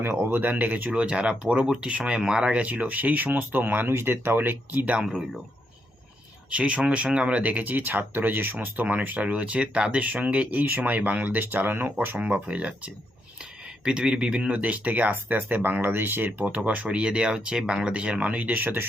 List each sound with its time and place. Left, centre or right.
0.0 s speech: right
6.5 s speech: right
16.6 s speech: right